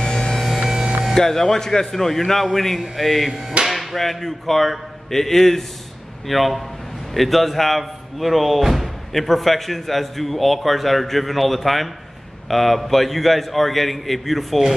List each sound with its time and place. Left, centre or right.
0.0 s a sound: left
1.1 s a man's voice: centre
3.3 s hammer: centre
3.7 s speech: centre
6.2 s speech: centre